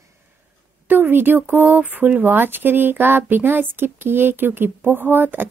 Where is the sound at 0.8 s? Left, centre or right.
Right.